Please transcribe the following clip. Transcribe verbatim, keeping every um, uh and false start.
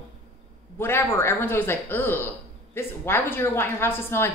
whatever. Everyone's always like, ugh, this, why would you want your house to smell like